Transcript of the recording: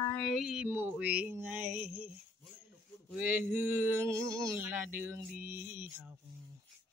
Mỗi ngày quê hương là đường đi học.